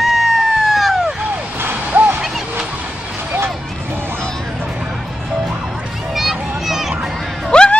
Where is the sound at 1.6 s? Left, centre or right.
Right.